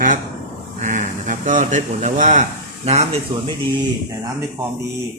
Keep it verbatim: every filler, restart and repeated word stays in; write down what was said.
ครับอ่านะครับ ก็ได้ผลแล้วว่าน้ำในสวนไม่ดี แต่น้ำในคลองดี